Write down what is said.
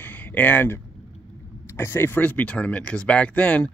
And I say Frisbee tournament because back then